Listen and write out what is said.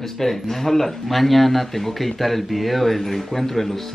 Esperen, no deja hablar. Mañana tengo que editar el video del reencuentro de los